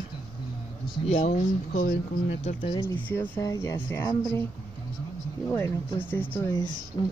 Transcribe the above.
Y a un joven con una torta deliciosa, ya hace hambre. Y bueno, pues esto es un